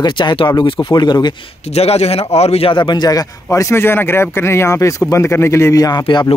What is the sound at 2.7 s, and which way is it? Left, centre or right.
Speech, left.